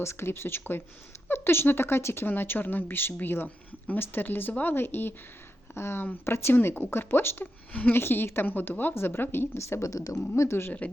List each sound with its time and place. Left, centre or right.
0.0 s speech: left
2.2 s speech: left
5.7 s speech: left
7.7 s speech: left
7.9 s speech: left
9.6 s speech: left